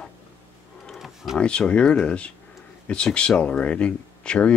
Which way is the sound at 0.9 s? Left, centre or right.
Centre.